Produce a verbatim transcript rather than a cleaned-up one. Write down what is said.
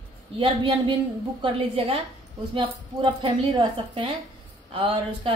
Airbnb book कर लीजिएगा, उसमें आप पूरा फैमिली रह सकते हैं और उसका।